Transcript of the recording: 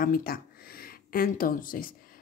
Mitad. Entonces,